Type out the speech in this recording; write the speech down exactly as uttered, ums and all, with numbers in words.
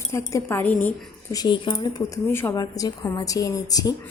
থাকতে পারিনি, তো সেই কারণে প্রথমেই সবার কাছে ক্ষমা চেয়ে নিচ্ছি।